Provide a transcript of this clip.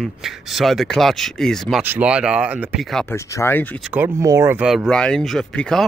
So the clutch is much lighter and the pickup has changed. It's got more of a range of pickup.